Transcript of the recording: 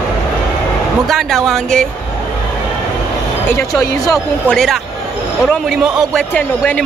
Muganda wange, ekyo ky'oyinza okunkolera olw'omulimu ogw'ettendo gwe ndi.